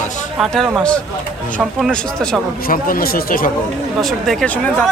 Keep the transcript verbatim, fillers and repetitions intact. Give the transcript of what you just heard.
আঠারো মাস, সম্পূর্ণ সুস্থ সবল। সম্পূর্ণ সুস্থ সবল। দর্শক দেখে শুনে।